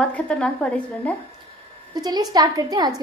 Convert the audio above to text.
बहुत खतरनाक पार्टिसिपेंट है। तो चलिए स्टार्ट करते हैं आज के।